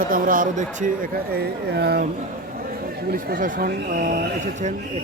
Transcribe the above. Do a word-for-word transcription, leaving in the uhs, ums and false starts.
আমরা আরও দেখছি এখা- এই, আহ, পুলিশ প্রশাসন আহ, এসেছেন।